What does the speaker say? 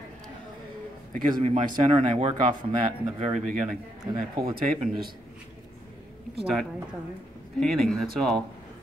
It gives me my center, and I work off from that in the very beginning. And I pull the tape and just start painting, that's all.